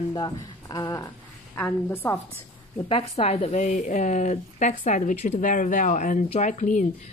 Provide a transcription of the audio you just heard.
And soft. The backside we treat very well and dry clean.